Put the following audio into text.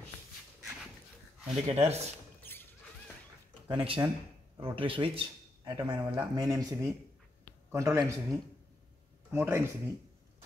Indicators, connection, rotary switch, auto manual, main MCB, control MCB, motor MCB.